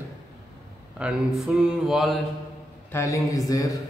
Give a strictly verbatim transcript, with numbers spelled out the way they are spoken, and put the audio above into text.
And full wall tiling is there.